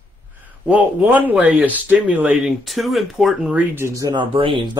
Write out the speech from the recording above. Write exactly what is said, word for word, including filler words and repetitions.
Well, one way is stimulating two important regions in our brains.